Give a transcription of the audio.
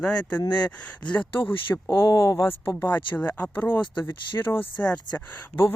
Знаєте, не для того, щоб о, вас побачили, а просто від щирого серця. Бо